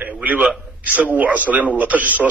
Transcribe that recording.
Weliba isagu uu codsaday inuu la tashi soo.